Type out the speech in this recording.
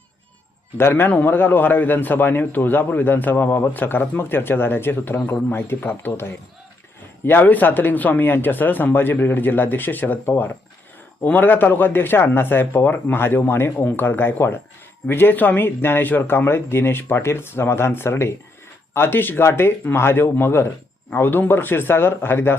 दरम्यान, उमरगा लोहारा विधानसभा आणि तुळजापूर विधानसभाबाबत सकारात्मक चर्चा झाल्याचे सूत्रांकडून माहिती प्राप्त होत आहे. यावेळी सातलिंग स्वामी यांच्यासह संभाजी ब्रिगेड जिल्हाध्यक्ष शरद पवार, उमरगा तालुकाध्यक्ष अण्णासाहेब पवार, महादेव माने, ओंकार गायकवाड, विजय स्वामी, ज्ञानेश्वर कांबळे, दिनेश पाटील, समाधान सरडे, आतिश गाटे, महादेव मगर, औदुंबर क्षीरसागर, हरिदास.